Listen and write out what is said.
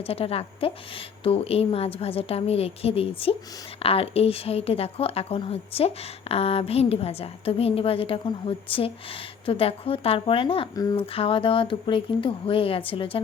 ভাজাটা রাখতে, তো এই মাছ ভাজাটা আমি রেখে দিয়েছি। আর এই সাইডে দেখো এখন হচ্ছে ভেন্ডি ভাজা, তো ভেন্ডি ভাজাটা এখন হচ্ছে। তো দেখো তারপরে না খাওয়া দাওয়া দুপুরে কিন্তু হয়ে গেছিলো। জানো।